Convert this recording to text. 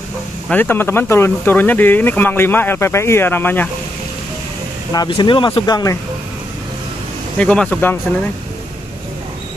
Nanti teman-teman turunnya di ini Kemang 5 LPPI ya namanya. Nah, habis ini lu masuk gang nih. Nih gue masuk gang sini nih.